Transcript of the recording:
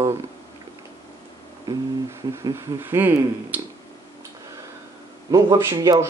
Ну, в общем, я уже